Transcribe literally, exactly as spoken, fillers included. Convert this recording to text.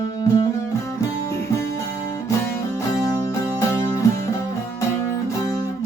(no speech)